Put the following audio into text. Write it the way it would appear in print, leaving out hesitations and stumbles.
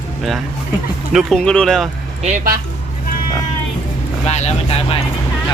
ไม่ได้ ดูพุงก็รู้แล้ว โอเคปะ บายแล้วไม่ใช่บาย.